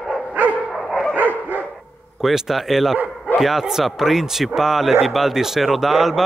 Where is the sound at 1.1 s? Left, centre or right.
Right.